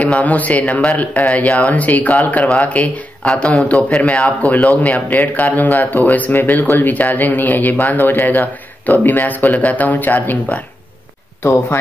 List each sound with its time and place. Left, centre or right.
0.0 s a man's voice: centre